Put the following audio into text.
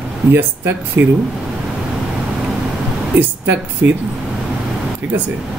ইয়াস্তাগফিরু, ইস্তাগফির, ঠিক আছে।